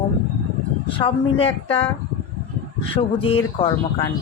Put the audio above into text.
সব মিলে একটা সবুজের কর্মকাণ্ড।